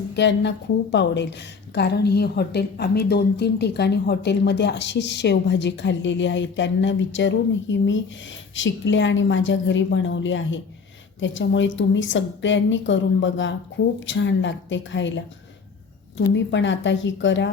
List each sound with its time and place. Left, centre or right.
0.2 s a woman's voice: left
16.3 s a woman's voice: left